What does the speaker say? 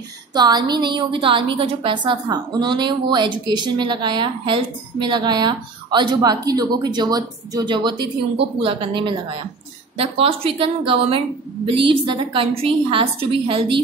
तो आर्मी नहीं होगी तो आर्मी का जो पैसा था उन्होंने वो एजुकेशन में लगाया, हेल्थ में लगाया और जो बाकी लोगों की ज़रूरतें थी उनको पूरा करने में लगाया। The Costa Rican government believes that the country has to be healthy.